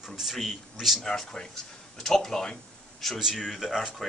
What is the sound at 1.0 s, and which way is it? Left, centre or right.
Speech, centre.